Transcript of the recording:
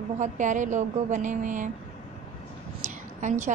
बहुत प्यारे लोगो बने हुए हैं।